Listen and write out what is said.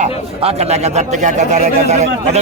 আকাল 1000 টাকা, 1000, 1000।